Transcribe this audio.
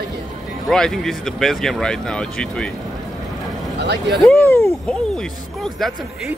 Bro, I think this is the best game right now, G2E. I like the other. Woo! Holy smokes, that's an